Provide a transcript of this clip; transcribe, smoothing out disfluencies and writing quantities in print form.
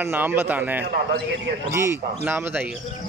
नाम बताना है जी, नाम बताइए।